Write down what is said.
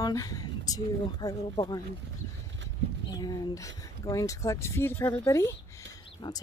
To our little barn and going to collect feed for everybody. I'll take